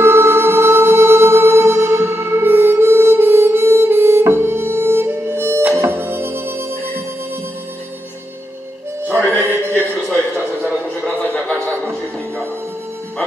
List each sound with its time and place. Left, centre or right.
0.0 s music: right
9.0 s music: right